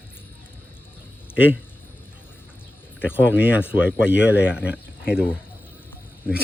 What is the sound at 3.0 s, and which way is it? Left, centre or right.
A man's voice, centre.